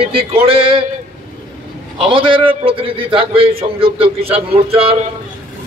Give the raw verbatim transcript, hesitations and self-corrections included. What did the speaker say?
করে আমাদের প্রতিনিধি থাকবে এই সংযুক্ত কিষাণ মোর্চার।